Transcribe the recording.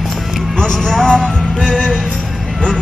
Must not prepare.